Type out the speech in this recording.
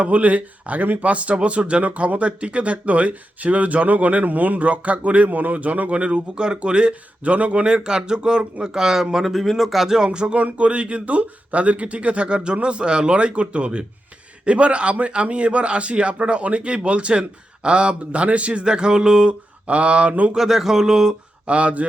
হলে আগামী 5টা বছর যেন ক্ষমতায় টিকে থাকতে হয়, সেভাবে জনগণের মন রক্ষা করে, জনগণের উপকার করে, জনগণের কার্যকর মানে বিভিন্ন কাজে অংশগ্রহণ করেই কিন্তু তাদেরকে টিকে থাকার জন্য লড়াই করতে হবে। এবার আমি এবার আসি, আপনারা অনেকেই বলছেন ধানের শীষ দেখা হলো, নৌকা দেখা হলো, যে।